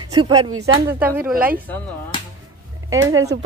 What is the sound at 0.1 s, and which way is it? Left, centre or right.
A woman's voice, centre.